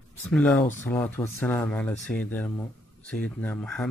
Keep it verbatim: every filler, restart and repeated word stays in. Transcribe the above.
بسم الله والصلاة والسلام على سيدنا سيدنا محمد.